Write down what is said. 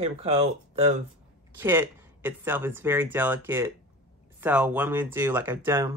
PaperCut, the kit itself is very delicate. So what I'm gonna do, like I've done